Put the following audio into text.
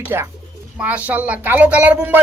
দুইটা। মাশাআল্লাহ, কালো কালার বোম্বাই।